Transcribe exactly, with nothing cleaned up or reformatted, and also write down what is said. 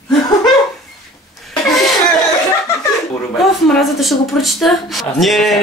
Оф, мразата ще го прочета. Не, не,